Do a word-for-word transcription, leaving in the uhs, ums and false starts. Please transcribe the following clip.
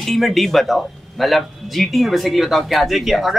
में डीप बताओ, मतलब जीटी में बेसिकली बताओ क्या चीज है। अगर।